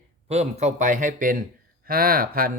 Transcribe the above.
เพิ่มเข้าไปให้เป็น